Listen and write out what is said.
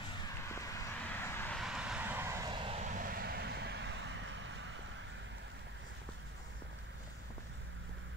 (no speech)